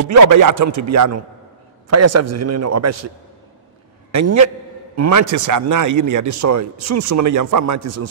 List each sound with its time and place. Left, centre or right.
0.0 s speech: right
4.1 s speech: right